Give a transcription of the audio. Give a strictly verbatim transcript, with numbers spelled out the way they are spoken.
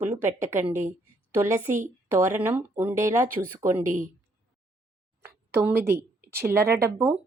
పెట్టకండి. తులసి తోరణం ఉండేలా చూసుకోండి. తొమ్మిది, చిల్లర డబ్బు.